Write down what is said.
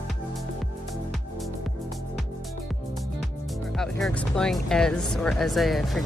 We're out here exploring Èze, or Èze, I forget.